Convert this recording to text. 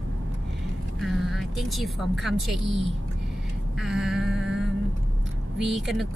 I think she from Kam Chai. We gonna.